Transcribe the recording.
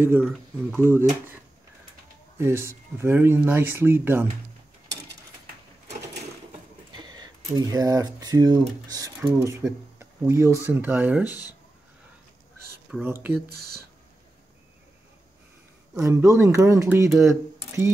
Digger included is very nicely done. We have two sprues with wheels and tires, sprockets. I'm building currently the T.